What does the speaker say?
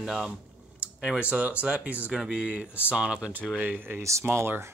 Anyway, so that piece is going to be sawn up into a smaller